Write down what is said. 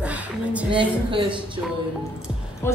Next question.